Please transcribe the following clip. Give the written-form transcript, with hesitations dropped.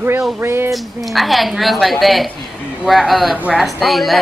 Grill ribs. And I had grills like that where I stayed.